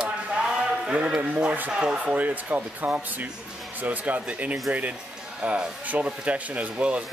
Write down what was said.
A little bit more support for you. It's called the CompSuit. So it's got the integrated shoulder protection as well as